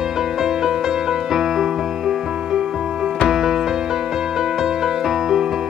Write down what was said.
(no speech)